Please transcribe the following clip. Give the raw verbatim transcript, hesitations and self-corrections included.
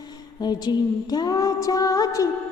अजिंठ्याच्या.